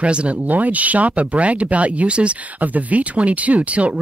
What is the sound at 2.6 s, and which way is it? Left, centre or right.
Speech, right.